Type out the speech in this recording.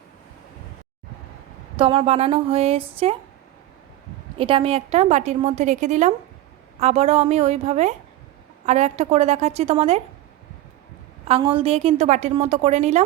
তো আমার বানানো হয়ে এসছে। এটা আমি একটা বাটির মধ্যে রেখে দিলাম। আবারও আমি ওইভাবে আরও একটা করে দেখাচ্ছি তোমাদের। আঙুল দিয়ে কিন্তু বাটির মতো করে নিলাম।